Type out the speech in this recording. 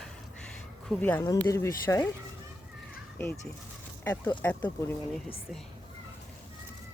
খুবই আনন্দের বিষয়। এই যে এত এত পরিমাণে হয়েছে।